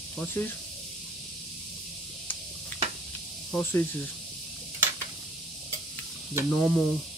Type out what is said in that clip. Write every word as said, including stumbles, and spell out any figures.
Sausage. Sausage is the normal.